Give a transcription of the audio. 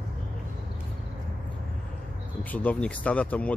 Ten przodownik stada to młody.